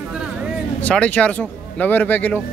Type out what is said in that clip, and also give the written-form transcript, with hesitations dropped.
450, 90 रुपये किलो।